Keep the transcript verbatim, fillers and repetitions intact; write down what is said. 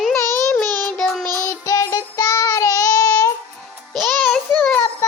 என்னை மீண்டும் மீட்டெடுத்தாரே. இயேசு.